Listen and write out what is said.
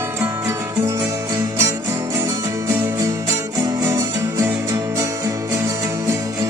(no speech)